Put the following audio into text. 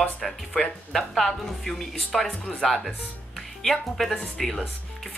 Que foi adaptado no filme Histórias Cruzadas. E A Culpa é das Estrelas, que foi